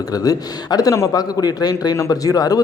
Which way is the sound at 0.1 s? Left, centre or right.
Left.